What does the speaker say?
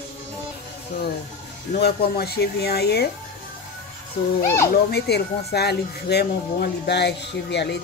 So, nou wè kòman cheve an ye. So, lè w mete l konsa, li vrèman bon, li bay cheve a.